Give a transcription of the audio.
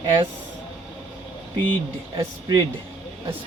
Speed.